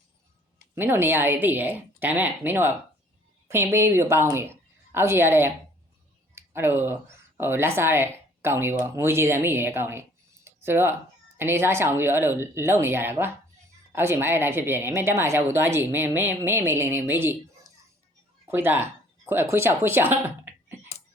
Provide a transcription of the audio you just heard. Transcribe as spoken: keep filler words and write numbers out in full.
မင်းတို့နေရာတွေသိတယ်ဒါပေမဲ့မင်းတို့ကဖင်ပေးပြီးတော့ပေါင်းနေအောက်ခြေရတဲ့အဲ့လိုဟိုလက်စားတဲ့ကောင်တွေပေါ့ငွေကြေတယ်မိနေတဲ့ကောင်တွေဆိုတော့အနေစားရှောင်ပြီးတော့အဲ့လိုလုံနေကြတာကွာ။အောက်ခြေမှာအဲ့အတိုင်းဖြစ်ဖြစ်နေမင်းတက်မလျှောက်ကိုသွားကြည့်မင်းမင်းမင်းအမေလင်နေမေးကြည့်ခွေးသားခွေးခွေးလျှောက်ခွေးလျှောက်။